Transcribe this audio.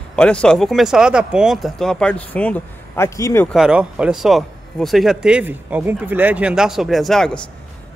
Olha só, eu vou começar lá da ponta, tô na parte dos fundos. Aqui, meu caro, ó, olha só. Você já teve algum privilégio de andar sobre as águas?